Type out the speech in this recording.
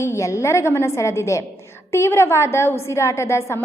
ಎಲ್ಲರ ಗಮನ ಸೆಳೆದಿದೆ. ತೀವ್ರವಾದ ಉಸಿರಾಟದ.